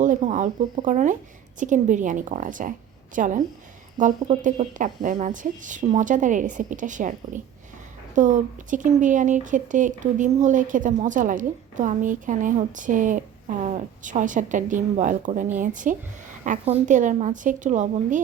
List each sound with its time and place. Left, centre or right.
0.0 s a woman's voice: right